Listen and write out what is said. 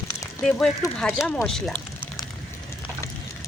দেবো একটু ভাজা মশলা।